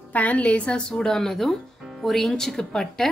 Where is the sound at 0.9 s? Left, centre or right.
Centre.